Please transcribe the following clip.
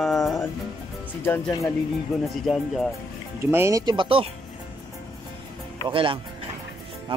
Si Janjan naliligo na si Janjan. Medyo mainit yung bato. Okay lang.